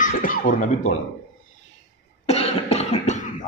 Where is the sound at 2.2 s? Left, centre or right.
Left.